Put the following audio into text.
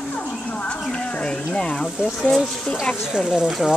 Okay, now this is the extra little girl.